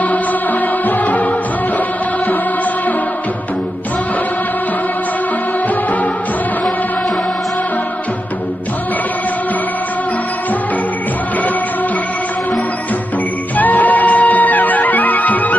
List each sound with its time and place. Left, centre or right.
0.8 s music: left
13.6 s music: left